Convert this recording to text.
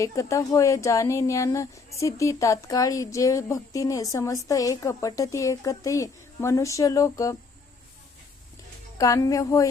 एकता होय जाणे ज्ञान सिद्धी तात्काळी. जे भक्तीने समस्त एक पठती एकती मनुष्यलोक काम्य होय.